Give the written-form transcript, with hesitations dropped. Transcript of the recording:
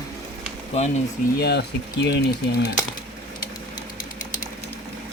Kuan ni siya, secure ni siya nga.